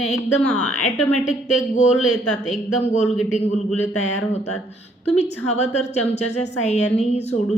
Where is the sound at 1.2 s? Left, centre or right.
Left.